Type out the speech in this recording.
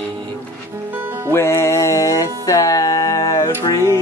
With every